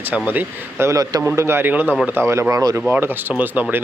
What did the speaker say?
അയച്ചാൽ മതി. അതേപോലെ ഒറ്റമുണ്ടും കാര്യങ്ങളും നമ്മുടെ അടുത്ത് അവൈലബിൾ ആണ്. ഒരുപാട് കസ്റ്റമേഴ്സ് നമ്മുടെ.